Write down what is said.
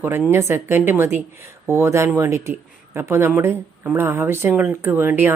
കുറഞ്ഞ സെക്കൻഡ് മതി ഓതാൻ വേണ്ടിയിട്ട്. അപ്പോൾ നമ്മളെ ആവശ്യങ്ങൾക്ക് വേണ്ടി.